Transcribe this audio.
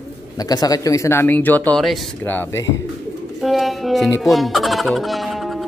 Nagkasakit yung isa naming Joe Torres. Grabe. Sinipon. Ito.